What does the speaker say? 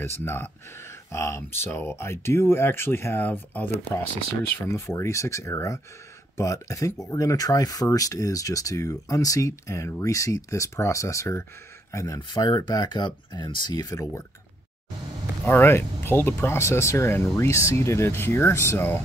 Is not. So I do actually have other processors from the 486 era, but I think what we're going to try first is just to unseat and reseat this processor and then fire it back up and see if it'll work. All right, pulled the processor and reseated it here. So